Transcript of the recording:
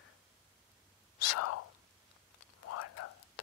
So, why not?